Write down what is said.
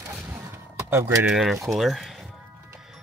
Upgraded intercooler.